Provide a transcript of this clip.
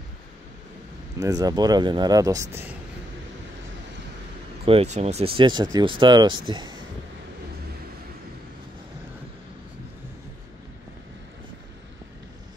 Nezaboravljena radosti koje ćemo se sjećati u starosti.